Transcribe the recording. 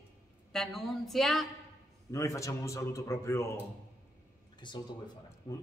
Da Nunzia. Noi facciamo un saluto proprio. Che saluto vuoi fare?